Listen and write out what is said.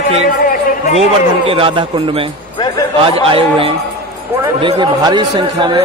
के गोवर्धन के राधा कुंड में आज आए हुए हैं। देखिए भारी संख्या में।